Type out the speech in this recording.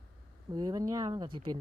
บักอึมันยาวมันก็สิเป็น